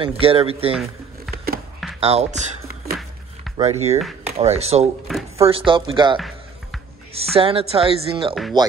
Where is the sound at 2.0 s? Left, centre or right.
Right.